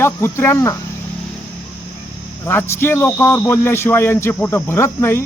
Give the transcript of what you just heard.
या कुत्र्यांना राजकीय लोकांवर बोलल्याशिवाय यांचे पोटं भरत नाही.